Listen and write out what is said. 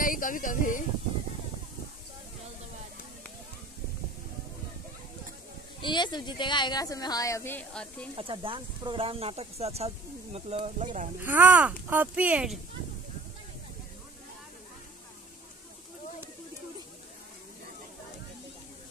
कभी कभी। ये सब जीतेगा एकरा सब में है अभी अथी। अच्छा, डांस प्रोग्राम नाटक से अच्छा मतलब लग रहा है ना? हाँ, पेड़।